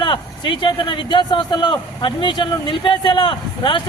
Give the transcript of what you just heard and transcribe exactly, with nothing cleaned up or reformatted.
శ్రీ చైతన్య విద్యా సంస్థల్లో అడ్మిషన్లు నిలిపేసేలా రాష్ట్ర.